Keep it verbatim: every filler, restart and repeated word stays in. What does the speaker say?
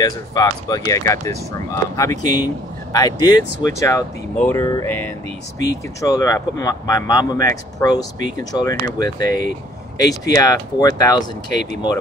Desert Fox buggy. I got this from um, Hobby King. I did switch out the motor and the speed controller. I put my, my MambaMax Pro speed controller in here with a H P I four thousand K V motor.